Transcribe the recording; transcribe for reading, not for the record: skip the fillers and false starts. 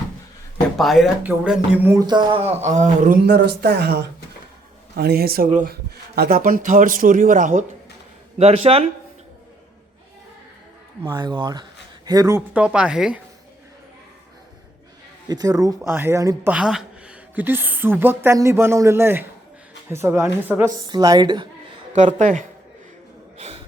या पायऱ्या केवढ्या निमुळता रुंद रस्ता आहे हा. आणि हे सगळं आता आपण थर्ड स्टोरीवर आहोत. दर्शन, माय गॉड, हे रूफटॉप आहे. इथे रूफ आहे आणि पहा किती सुबक त्यांनी बनवलेलं आहे हे सगळं. आणि हे सगळं स्लाइड करतंय.